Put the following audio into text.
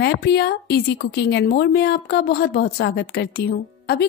मैं Priya easy cooking and more में आपका बहुत बहुत स्वागत करती हूँ। अभी